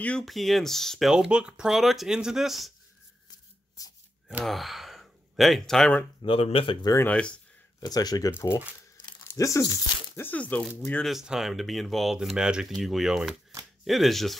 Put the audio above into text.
WPN Spellbook product into this? Hey, Tyrant, another mythic. Very nice. That's actually a good pull. This is the weirdest time to be involved in Magic the Yu-Gi-Oh! It is just